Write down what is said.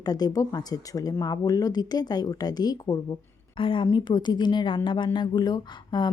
ওটা দেবো মাছের ঝোলে। মা বলল দিতে, তাই ওটা দিয়েই করব। আর আমি প্রতিদিনের রান্নাবান্নাগুলো।